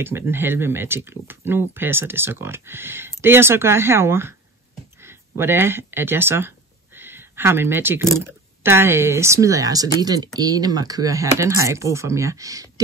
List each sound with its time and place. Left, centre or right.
0.0 s speech: centre